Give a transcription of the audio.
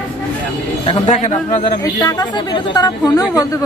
এখন দেখেন আপনারা যারা টাকা চাইবে এটা তো তারা ফোনেও বলতে।